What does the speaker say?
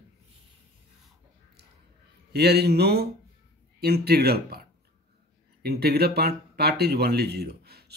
Here is no integral part. Integral part is only 0.